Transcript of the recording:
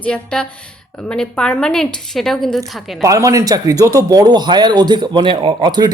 যে একটা মানে পার্মানেন্ট সেটাও কিন্তু থাকে না। পার্মানেন্ট চাকরি যত বড় হায়ার অধিক মানে অথরিটি।